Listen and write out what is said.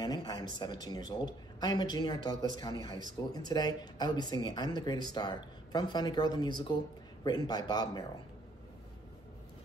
Manning. I am 17 years old. I am a junior at Douglas County High School, and today I will be singing I'm the Greatest Star from Funny Girl the Musical, written by Bob Merrill.